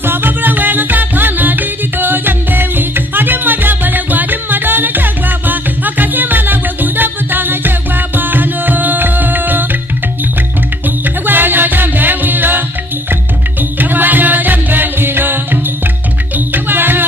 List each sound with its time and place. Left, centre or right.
0.0 s music: right
11.2 s music: right